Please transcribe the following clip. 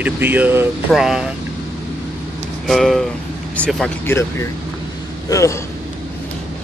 To be primed. See if I can get up here. Ugh.